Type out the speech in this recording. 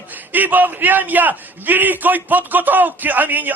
Ибо время великой подготовки. Аминь.